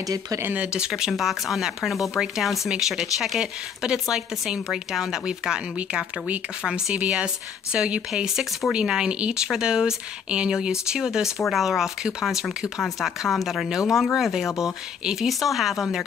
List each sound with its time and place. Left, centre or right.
0.6 s speech: centre
6.6 s speech: centre
8.1 s speech: centre